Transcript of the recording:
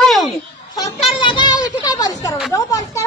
ସରକାର ଜାଗା, ଆଉ ଏଠି କାଇଁ ପରିଷ୍କାର ହବ? ଯୋଉ ପରିଷ୍କାର।